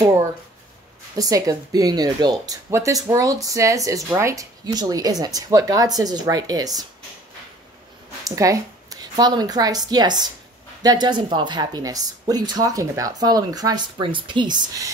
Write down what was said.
For the sake of being an adult. What this world says is right usually isn't. What God says is right is. Okay? Following Christ, yes, that does involve happiness. What are you talking about? Following Christ brings peace.